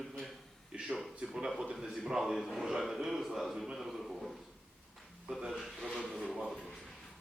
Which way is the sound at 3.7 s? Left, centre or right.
Centre.